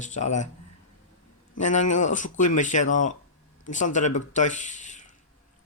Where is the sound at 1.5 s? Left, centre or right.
Centre.